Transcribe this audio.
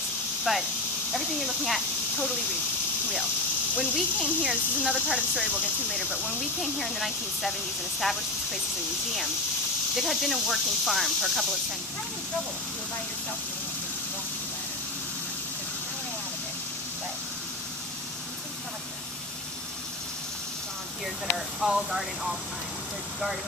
But everything you're looking at, totally real. When we came here, this is another part of the story we'll get to later, but when we came here in the 1970s and established this place as a museum, it had been a working farm for a couple of centuries. Kind of in trouble if you were by yourself getting up this rocky ladder. There's no way out of it, but you can progress. Volunteers that are all garden all the time. They're garden.